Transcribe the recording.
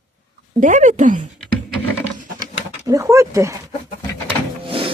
Де ви там? Виходьте.